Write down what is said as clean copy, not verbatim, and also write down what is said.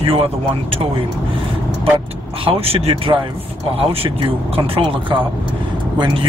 You are the one towing. But how should you drive, or how should you control the car when